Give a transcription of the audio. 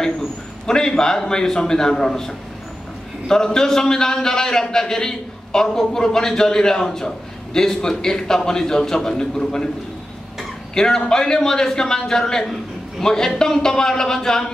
कुनै भागमा यो संविधान रहन सक्दैन। तर त्यो संविधान जलाइराख्दाखेरि अर्को कुरो पनि जलिरहेको हुन्छ, देशको एकता पनि जल्छ भन्ने कुरो पनि बुझ्नु। किनभने अहिले मधेसका मान्छेहरूले, म एकदम तपाईँहरूलाई भन्छु, हामी।